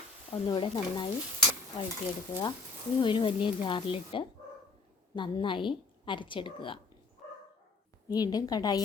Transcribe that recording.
ഒന്നുകൂടെ നന്നായി വഴറ്റിയെടുക്കുക. ഇനി ഒരു വലിയ ജാറിലിട്ട് നന്നായി അരച്ചെടുക്കുക. വീണ്ടും കടായി.